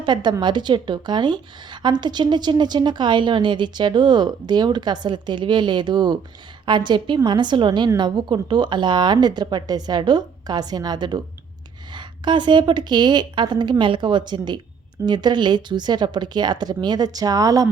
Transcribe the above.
పెద్ద మర్రి చెట్టు, కానీ అంత చిన్న చిన్న చిన్న కాయలు అనేది ఇచ్చాడు. దేవుడికి అసలు తెలివే లేదు అని చెప్పి మనసులోనే నవ్వుకుంటూ అలా నిద్ర పట్టేశాడు కాశీనాథుడు. కాసేపటికి అతనికి మెలకువ వచ్చింది. నిద్ర లేచి చూసేటప్పటికి అతడి మీద చాలా